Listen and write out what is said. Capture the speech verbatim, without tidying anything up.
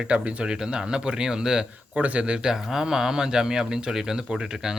அப்படின்னு சொல்லிட்டு வந்து அன்னபூர்ணியும் வந்து கூட சேர்ந்துக்கிட்டு ஆமாம் ஆமாம் சாமி அப்படின்னு சொல்லிட்டு வந்து போட்டுட்ருக்காங்க.